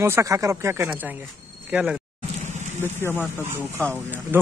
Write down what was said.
समोसा खाकर आप क्या कहना चाहेंगे, क्या लग? देखिए हमारे साथ धोखा हो गया।